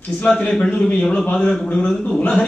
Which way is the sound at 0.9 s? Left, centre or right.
Left.